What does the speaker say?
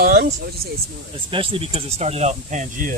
Why would you say it's smaller? Especially because it started out in Pangea.